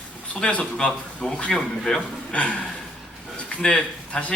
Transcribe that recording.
소대에서 누가 너무 크게 웃는데요? 근데 다시.